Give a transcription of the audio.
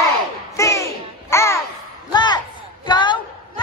VS, let's go.